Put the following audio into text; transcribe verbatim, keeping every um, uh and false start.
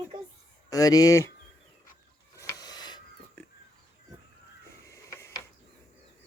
अरे.